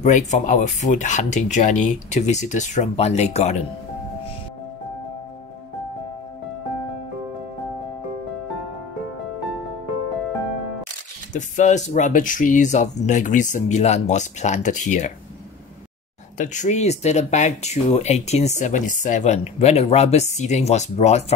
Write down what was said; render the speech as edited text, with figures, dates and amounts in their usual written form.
Break from our food hunting journey to visit the Seremban Lake Garden. The first rubber trees of Negeri Sembilan was planted here. The tree is dated back to 1877 when the rubber seedling was brought